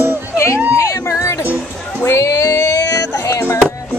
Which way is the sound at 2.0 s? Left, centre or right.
Left.